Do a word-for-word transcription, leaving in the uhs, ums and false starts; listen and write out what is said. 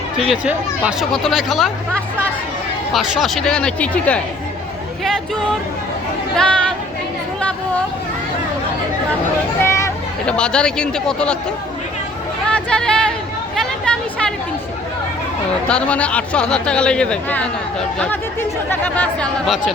ঠিক আছে। পাঁচশো কত নেয় খালা? পাঁচশো আশি। পাঁচশো আশি টাকা নেয়। কি কি দেয়? খেজুর, ডাল, ছোলা ভোগ, তারপর তেল। এটা বাজারে কিনতে কত লাগতো? বাজারে তেলের দামই সাড়ে তিনশো। ও, তার মানে আটশো হাজার টাকা লেগে যায়, তাই না? যাক, যাক, আমাদের তিনশো টাকা বাঁচে আল্লাহ। বাঁচে।